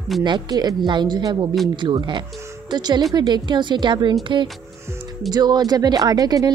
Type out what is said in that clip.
Neck line जो है वो भी इंक्लूड है। तो चलिए फिर देखते हैं उसके क्या प्रिंट थे। जो जब मैंने ऑर्डर करने।